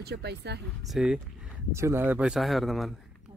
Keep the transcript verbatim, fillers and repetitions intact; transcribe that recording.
Mucho paisaje. Sí, chula de paisaje, ¿verdad, Marlene?